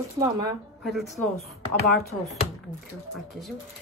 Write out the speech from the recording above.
Parıltılı ama parıltılı olsun. Abartı olsun bugünkü makyajım.